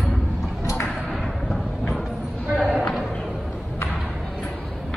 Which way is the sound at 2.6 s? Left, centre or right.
Centre.